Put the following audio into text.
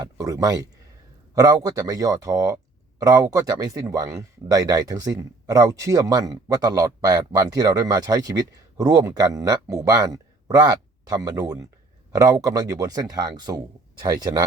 หรือไม่ เราก็จะไม่ย่อท้อ เราก็จะไม่สิ้นหวังใด ๆ ทั้งสิ้น เราเชื่อมั่นว่าตลอด 8 วันที่เราได้มาใช้ชีวิตร่วมกันณหมู่บ้าน ราชธรรมนูญ เรากำลังอยู่บนเส้นทางสู่ชัยชนะ